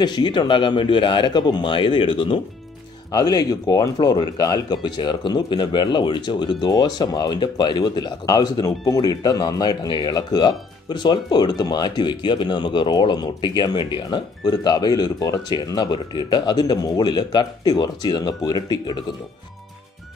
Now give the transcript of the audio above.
Sheet ഉണ്ടാക്കാൻ വേണ്ടി ഒരു അര കപ്പ് മൈദ എടുക്കുന്നു. അതിലേക്ക് കോൺഫ്ലോർ ഒരു 1/4 കപ്പ് ചേർക്കുന്നു. പിന്നെ വെള്ളം ഒഴിച്ച് ഒരു ദോശ മാവിന്റെ പരുവത്തിലാക്കും. ആവശ്യത്തിന് ഉപ്പും കൂടി ഇട്ട് നന്നായിട്ട് അങ്ങ് ഇളക്കുക. ഒരു സ്വല്പം എടുത്ത് മാറ്റി വയ്ക്കുക. പിന്നെ നമുക്ക് റോളൊന്ന് ഒട്ടിക്കാൻ വേണ്ടിയാണ്. ഒരു തവയിൽ ഒരു കുറച്ച് എണ്ണ പുരട്ടിയിട്ട് അതിന്റെ മുകളിൽ കട്ടി കുറച്ച് ഇതങ്ങ് പുരട്ടി എടുക്കുന്നു.